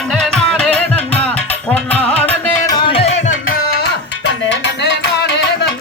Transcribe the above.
நானே நன்னா பொன்னானே நானே நன்னா தன்னே நன்னே நானே.